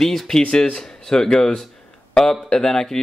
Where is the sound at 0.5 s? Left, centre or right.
Left.